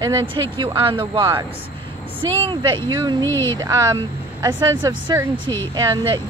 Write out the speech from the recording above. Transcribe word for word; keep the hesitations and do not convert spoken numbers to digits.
and then take you on the walks. Seeing that you need um, a sense of certainty and that